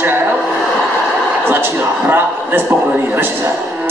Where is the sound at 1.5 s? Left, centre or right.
Right.